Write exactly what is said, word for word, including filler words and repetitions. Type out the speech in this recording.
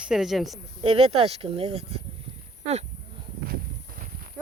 Göstereceğim. Evet aşkım, evet. Heh.